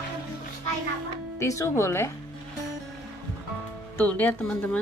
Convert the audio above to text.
Kain apa? Tisu boleh. Tuh lihat teman-teman.